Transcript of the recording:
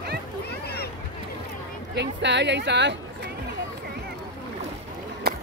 影相影相。